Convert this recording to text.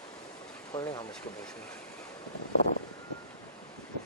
폴링 한번 시켜보겠습니다.